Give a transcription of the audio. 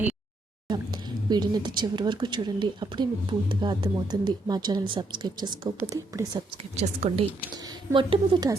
వీడియోని అయితే చివరి వరకు చూడండి, అప్పుడే మీకు పూర్తిగా అర్థమవుతుంది. మా ఛానల్ సబ్స్క్రైబ్ చేసుకోకపోతే ఇప్పుడే సబ్స్క్రైబ్ చేసుకోండి. మొట్టమొదటి.